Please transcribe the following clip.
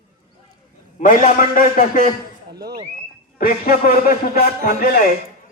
महिला मंडळ तसेच प्रेक्षक वर्ग सुद्धा थांबलेला आहे.